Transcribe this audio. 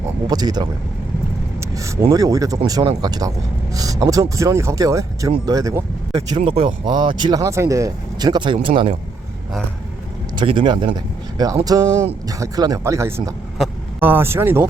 못 버티겠더라고요. 오늘이 오히려 조금 시원한 것 같기도 하고. 아무튼 부지런히 가볼게요. 기름 넣어야 되고. 네, 기름 넣고요. 와, 길 하나 차이인데 기름값 차이 엄청나네요. 아, 저기 넣으면 안 되는데. 예, 아무튼 야, 큰일 났네요. 빨리 가겠습니다. 아, 시간이 너무.